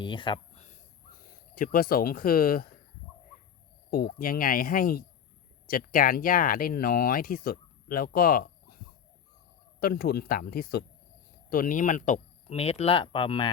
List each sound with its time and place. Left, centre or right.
0.0 s speech: centre
1.3 s speech: left
3.9 s speech: left
9.8 s speech: left; by 13.5 s centre